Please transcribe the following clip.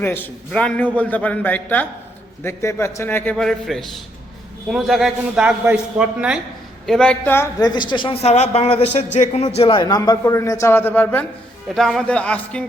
Fresh, brand new বলতে পারেন বাইকটা। দেখতেই পাচ্ছেন, একেবারে ফ্রেশ, কোনো জায়গায় কোনো দাগ বা স্পট নাই। এ বাইকটা রেজিস্ট্রেশন ছাড়া বাংলাদেশের যে কোনো জেলায় নাম্বার করে নিয়ে চালাতে পারবেন। এটা আমাদের আস্কিং।